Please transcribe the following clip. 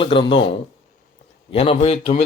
గ్రంథం 89.